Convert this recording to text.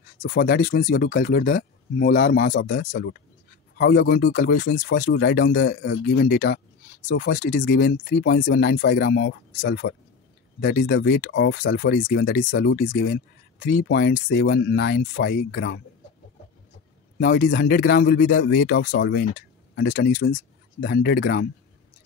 So for that, students, you have to calculate the molar mass of the solute. How you are going to calculate, students? First you write down the given data. So first it is given 3.795 gram of sulfur. That is the weight of sulfur is given, that is solute is given 3.795 gram. Now it is 100 gram will be the weight of solvent. Understanding, students? The 100 gram.